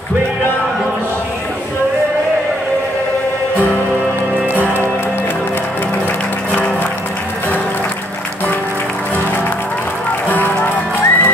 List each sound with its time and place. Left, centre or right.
10.3 s music: left